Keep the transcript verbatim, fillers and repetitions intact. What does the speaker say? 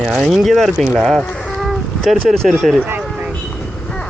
இங்கே தான் இருப்பீங்களா? சரி சரி சரி சரி.